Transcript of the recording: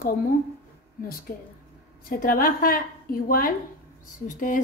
Cómo nos queda. Se trabaja igual, si ustedes